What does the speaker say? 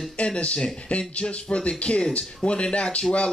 Innocent and just for the kids, when in actuality.